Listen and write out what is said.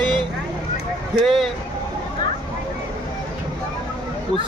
हे.